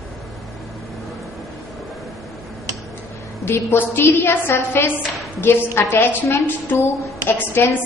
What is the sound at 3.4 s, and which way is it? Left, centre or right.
A woman's voice, left.